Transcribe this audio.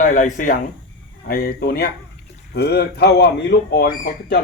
หลายๆเสียง ไอ้ตัวเนี้ย คือถ้าว่ามีลูกอ่อนเขาก็จะ